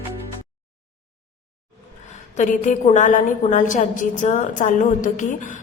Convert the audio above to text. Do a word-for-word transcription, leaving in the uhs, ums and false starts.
तर इथे कुणाल आणि कुणालच्या आजीचं चाललं होतं की.